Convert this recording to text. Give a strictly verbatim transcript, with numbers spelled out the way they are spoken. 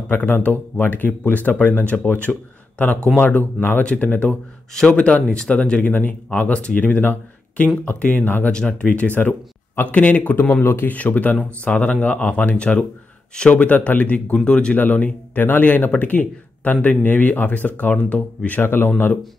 ప్రకటనతో వాటికి పులిస్టాప్ పడిందని చెప్పవచ్చు. తన కుమారుడు నాగచైతన్యతో శోభిత నిశ్చితార్థం జరిగిందని ఆగస్టు ఎనిమిదిన కింగ్ అక్కినేని నాగార్జున ట్వీట్ చేశారు. అక్కినేని కుటుంబంలోకి శోభితను సాదరంగా ఆహ్వానించారు. శోభిత తల్లిది గుంటూరు జిల్లాలోని తెనాలి అయినప్పటికీ తండ్రి నేవీ ఆఫీసర్ కావడంతో విశాఖలో ఉన్నారు.